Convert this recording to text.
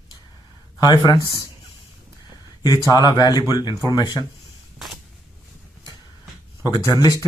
Hi friends, ఇది చాలా valuable information. ఒక జర్నలిస్ట్.